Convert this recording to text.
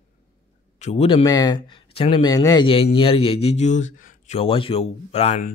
Cu wut ɛmɛ cäŋ ni mɛ ŋäcɛ jɛ nyiɛɛr jɛ ji̱ Jews, cuɛ wä cuɛ raan.